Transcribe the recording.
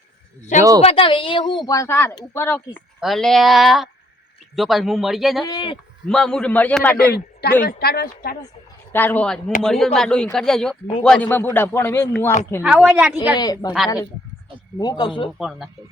જો. શંકુભા, તમે એ હું ઉપર સાર ઉપર રાખી. અલે જો પાછ હું મરી જાય ને, હું મરી જાય, માર ડોહી ડોહી તાર હોવા હું મરી જાય, માર ડોહી કરી દેજો. કોની માં બુડા પોણ મેં હું આવું. આવો જ આઠી. એ હું કહું છું. કોણ નાખે.